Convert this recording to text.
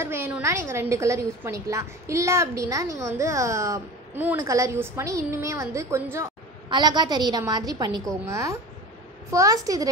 வேணும்னா நீங்கள் 2 colour use பண்ணிக்கலாம். இல்லை அப்படின்னா நீங்கள் வந்து 3 கலர் யூஸ் பண்ணி இன்னுமே வந்து கொஞ்சம் அழகாக தெரிகிற மாதிரி பண்ணிக்கோங்க. ஃபர்ஸ்ட் இது.